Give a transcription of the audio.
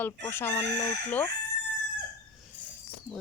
অল্প সামান্য উঠলো।